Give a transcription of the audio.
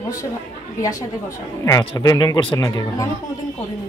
অবশ্যই বিয়ার সাথে বসাবো। আচ্ছা, প্রেম টেম করছেন নাকি কখনো? আমি কোনোদিন করিনি।